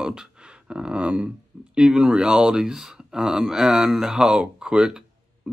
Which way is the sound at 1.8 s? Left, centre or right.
Centre.